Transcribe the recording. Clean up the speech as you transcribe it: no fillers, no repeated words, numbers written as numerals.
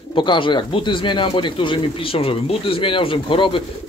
Pokażę, jak buty zmieniam, bo niektórzy mi piszą, żebym buty zmieniał, żebym choroby.